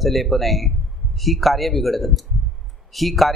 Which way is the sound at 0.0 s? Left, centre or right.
Centre.